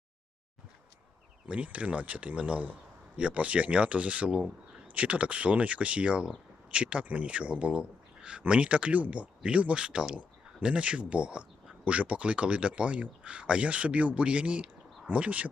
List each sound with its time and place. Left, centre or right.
1.5 s speech: right